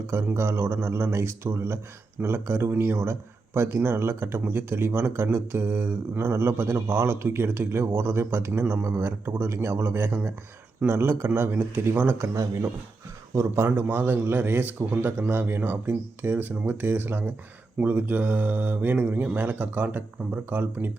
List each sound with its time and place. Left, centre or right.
0.1 s a man's voice: right
12.3 s speech: right
13.7 s a man's voice: right